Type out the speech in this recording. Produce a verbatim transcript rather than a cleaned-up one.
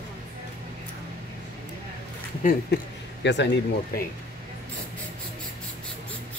Guess I need more paint.